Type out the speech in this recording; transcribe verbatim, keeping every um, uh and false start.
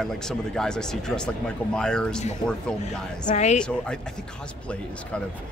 Like some of the guys I see dressed like Michael Myers and the horror film guys. Right. So I, I think cosplay is kind of